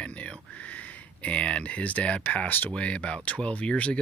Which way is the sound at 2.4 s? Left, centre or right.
Left.